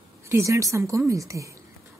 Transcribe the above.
Results हमको मिलते हैं।